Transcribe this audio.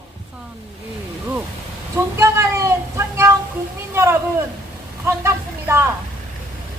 선기욱. 존경하는 창녕 국민 여러분, 반갑습니다.